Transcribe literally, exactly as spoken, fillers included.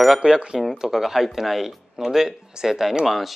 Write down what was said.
化学薬品とかが入ってないので生体にも安心。